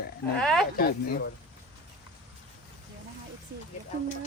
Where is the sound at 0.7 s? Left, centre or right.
Left.